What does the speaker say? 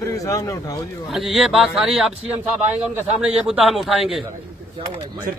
सामने उठाओ जी। हाँ जी, ये बात सारी अब सीएम साहब आएंगे, उनके सामने ये मुद्दा हम उठाएंगे।